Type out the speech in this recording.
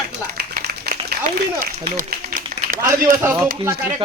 वाटला आवडीनं. हॅलो. वाढदिवस असो, कुठला कार्यक्रम.